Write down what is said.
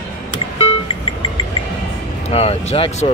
All right, jacks are